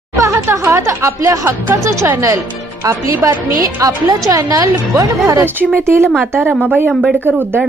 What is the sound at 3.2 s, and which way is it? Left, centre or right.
A woman's voice, right.